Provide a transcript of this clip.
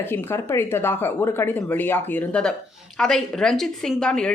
ரஹீம் கற்பழித்ததாக ஒரு கடிதம் வெளியாகியிருந்தது. அதை ரஞ்சித் சிங் தான்.